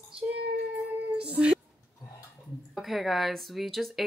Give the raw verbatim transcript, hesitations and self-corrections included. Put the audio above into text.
Cheers! Okay guys, we just ate.